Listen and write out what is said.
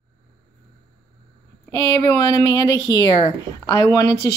Hey everyone, Amanda here. I wanted to